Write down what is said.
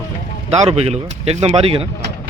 10 रुपये किलो का? एकदम बारीक आहे ना?